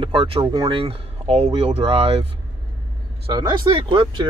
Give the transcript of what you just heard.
Departure warning, all-wheel drive. So nicely equipped here.